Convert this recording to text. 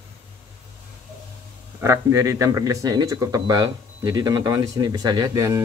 Rak dari tempered glassnya ini cukup tebal, jadi teman-teman di sini bisa lihat, dan